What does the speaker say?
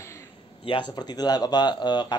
Ya seperti itulah apa.